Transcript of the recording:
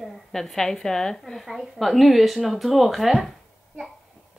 Naar de vijver. Naar de vijver. Want nu is het nog droog, hè? Ja.